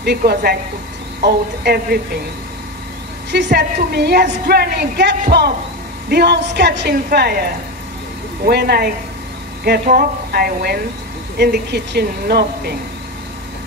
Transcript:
Because I put out everything. She said to me, "Yes, Granny, get up. The house catching fire." When I get up, I went in the kitchen, nothing.